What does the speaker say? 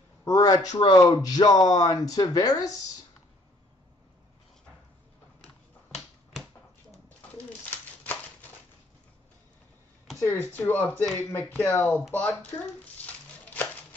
Retro John Tavares. Series 2 update, Mikkel Boedker.